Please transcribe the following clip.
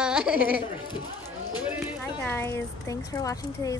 Hi guys, thanks for watching today's